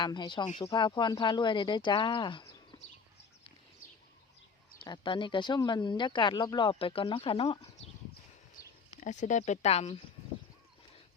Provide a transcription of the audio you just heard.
ามให้ช่องสุภาพรพารวยได้เด้อจ้า ค่ะตอนนี้ก็ชมบรรยากาศรอบๆไปก่อนเนาะค่ะเนาะ อาจจะได้ไปตาม